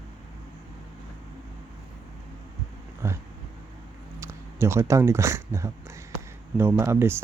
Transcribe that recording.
เดี๋ยวค่อยตั้งดีกว่านะครับ เดี๋ยวมาอัปเดต